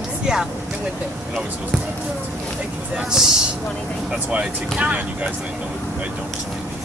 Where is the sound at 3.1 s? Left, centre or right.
Centre.